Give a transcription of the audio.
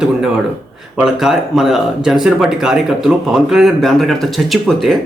ఉండేవాడు. మన జనసేన పార్టీ కార్యకర్తలు పవన్ కళ్యాణ్ గారి బ్యానర్ కర్త చచ్చిపోతే.